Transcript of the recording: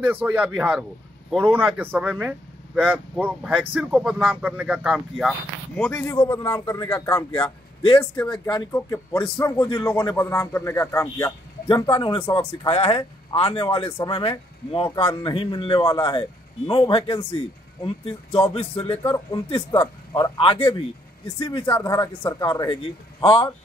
प्रदेश हो या बिहार हो, कोरोना के समय में वैक्सीन को बदनाम करने का काम किया, मोदी जी को बदनाम करने का काम किया, देश के वैज्ञानिकों के परिश्रम को जिन लोगों ने बदनाम करने का काम किया, जनता ने उन्हें सबक सिखाया है। आने वाले समय में मौका नहीं मिलने वाला है। नो वैकेंसी 29, 24 से लेकर 29 तक और आगे भी इसी विचारधारा की सरकार रहेगी। और।